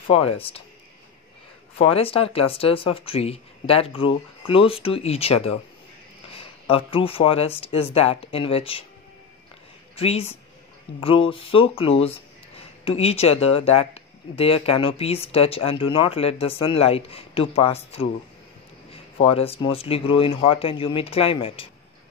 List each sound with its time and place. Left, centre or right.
0.1 s speech: left
1.8 s speech: left
9.9 s speech: left